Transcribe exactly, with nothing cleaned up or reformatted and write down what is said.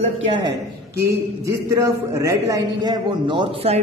मतलब क्या है कि जिस तरफ रेड लाइनिंग है वो नॉर्थ साइड।